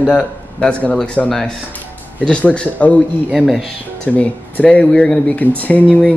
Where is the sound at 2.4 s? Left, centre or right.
Left.